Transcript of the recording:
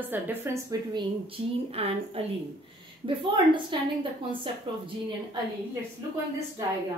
The difference between gene and allele. Before understanding the concept of gene and allele, let's look on this diagram.